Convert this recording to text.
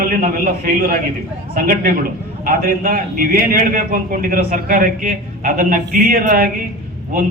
ನಾವೆಲ್ಲ ಫೇಲ್ಯೂರ್ ಆಗಿದ್ದೀವಿ ಸಂಘಟನೆಗಳು. ಆದ್ರಿಂದ ನೀವೇನ್ ಹೇಳ್ಬೇಕು ಅನ್ಕೊಂಡಿದ್ದೀರೋ ಸರ್ಕಾರಕ್ಕೆ, ಅದನ್ನ ಕ್ಲಿಯರ್ ಆಗಿ ಒಂದು.